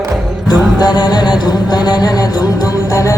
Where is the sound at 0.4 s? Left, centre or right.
Left.